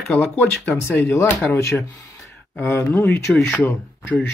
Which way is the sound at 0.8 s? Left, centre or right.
Left.